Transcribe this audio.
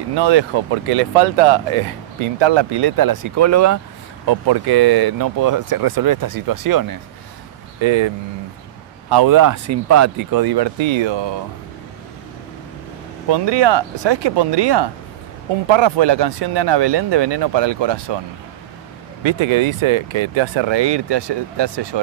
No dejo porque le falta pintar la pileta a la psicóloga o porque no puedo resolver estas situaciones. Audaz, simpático, divertido. Pondría, ¿sabés qué pondría? Un párrafo de la canción de Ana Belén de Veneno para el Corazón. ¿Viste que dice que te hace reír, te hace llorar?